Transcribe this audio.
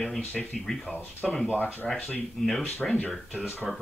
Failing safety recalls. Stumbling blocks are actually no stranger to this corporation.